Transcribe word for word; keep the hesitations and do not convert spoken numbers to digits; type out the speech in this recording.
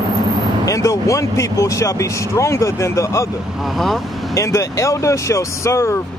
And the one people shall be stronger than the other. Uh-huh. And the elder shall serve.